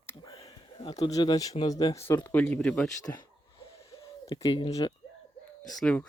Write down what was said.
А тут вже далі у нас де сорт колібрі, бачите? Такий він вже слив.